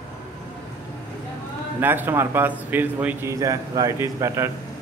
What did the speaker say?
Next हमारे पास फिर वही चीज़ है, right is better.